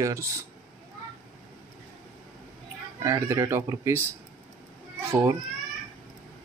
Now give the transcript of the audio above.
Shares at the rate of ₹4.